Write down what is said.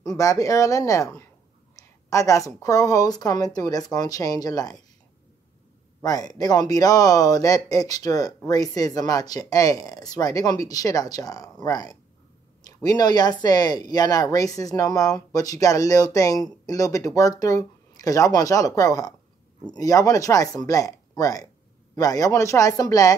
Bobby Earl and them. I got some crow hoes coming through that's going to change your life. Right. They're going to beat all that extra racism out your ass. Right. They're going to beat the shit out y'all. Right. We know y'all said y'all not racist no more, but you got a little thing, a little bit to work through because y'all want y'all a crow hoe. Y'all want to try some black. Right. Right. Y'all want to try some black.